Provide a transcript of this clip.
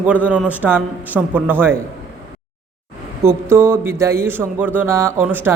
সংবর্ধনা অনুষ্ঠান সম্পন্ন হয়। উক্ত বিদায়ী সংবর্ধনা অনুষ্ঠান।